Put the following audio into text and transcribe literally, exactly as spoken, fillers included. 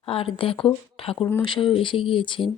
আর দেখো, ঠাকুরমশাইও এসে গিয়েছেন।